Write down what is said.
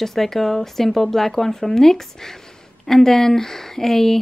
Just like a simple black one from NYX. And then a